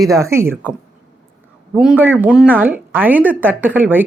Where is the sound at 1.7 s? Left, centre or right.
Centre.